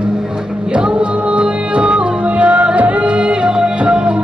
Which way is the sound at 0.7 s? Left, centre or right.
Centre.